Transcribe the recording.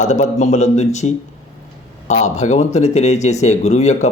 పాదపద్మములందుంచి ఆ భగవంతుని తెలియజేసే గురువు యొక్క.